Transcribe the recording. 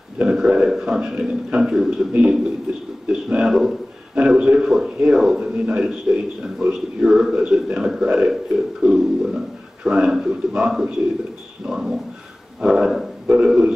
Democratic functioning in the country was immediately dismantled, and it was therefore hailed in the United States and most of Europe as a democratic coup and a triumph of democracy. That's normal. But it was